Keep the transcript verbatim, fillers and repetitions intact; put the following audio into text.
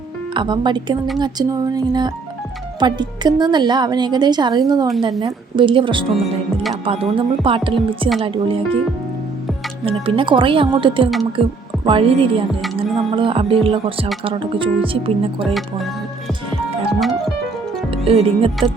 അവൻ പഠിക്കുന്നുണ്ടെങ്കിൽ അച്ഛനും അവനിങ്ങനെ പഠിക്കുന്നതെന്നല്ല, അവൻ ഏകദേശം അറിയുന്നത് കൊണ്ട് തന്നെ വലിയ പ്രശ്നമൊന്നും ഉണ്ടായിരുന്നില്ല. അപ്പോൾ അതുകൊണ്ട് നമ്മൾ പാട്ടെല്ലാം വെച്ച് നല്ല അടിപൊളിയാക്കി. അങ്ങനെ പിന്നെ കുറേ അങ്ങോട്ട് എത്തിയാൽ നമുക്ക് വഴി തിരിയാണ്ടായി. അങ്ങനെ നമ്മൾ അവിടെയുള്ള കുറച്ച് ആൾക്കാരോടൊക്കെ ചോദിച്ച് പിന്നെ കുറേ പോന്നത്. കാരണം എടിങ്ങത്തെ.